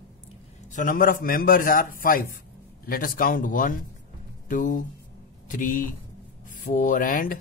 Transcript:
So number of members are 5. Let us count 1, 2, 3, 4 and